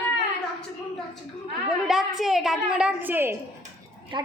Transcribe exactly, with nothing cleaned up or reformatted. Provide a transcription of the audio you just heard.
গোলু ডাকছে, কাকিমা ডাকছে।